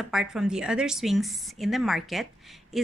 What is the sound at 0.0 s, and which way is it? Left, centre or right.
A woman's voice, centre.